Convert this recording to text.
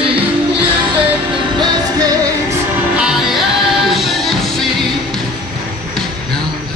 You bake the best cakes I ever did see. Now.